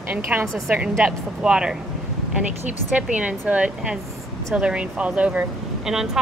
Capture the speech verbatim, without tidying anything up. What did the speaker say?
and counts a certain depth of water. And it keeps tipping until it has, until the rain falls over. And on top